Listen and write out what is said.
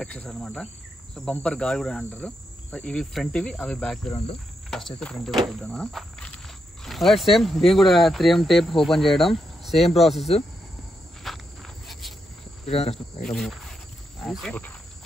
అనమాట. So bumper gourd కూడా అంటారు. సో ఇవి ఫ్రంట్ ఇవి, అవి బ్యాక్ రెండు. ఫస్ట్ అయితే ఫ్రంట్ ఇవి చేద్దాం మనం. అలాగే సేమ్ దీన్ని కూడా 3M tape open చేయడం, సేమ్ ప్రాసెస్.